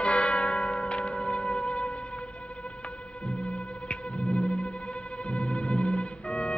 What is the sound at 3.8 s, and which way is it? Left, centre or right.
Music, left.